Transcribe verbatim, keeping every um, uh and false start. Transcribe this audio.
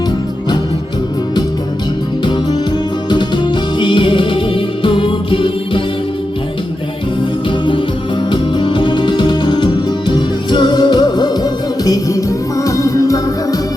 발끝까지 예쁘기만 한다네. 저리 만나.